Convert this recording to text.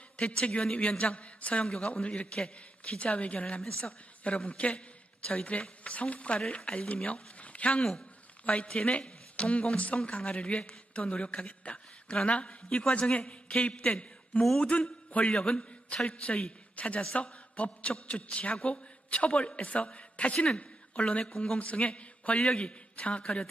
대책위원회 위원장 서영교가 오늘 이렇게 기자회견을 하면서 여러분께 저희들의 성과를 알리며 향후 YTN의 공공성 강화를 위해 더 노력하겠다. 그러나 이 과정에 개입된 모든 권력은 철저히 찾아서 법적 조치하고 처벌해서 다시는 언론의 공공성에 권력이 장악하려.